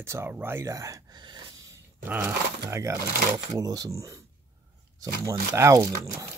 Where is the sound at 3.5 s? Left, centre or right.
Right.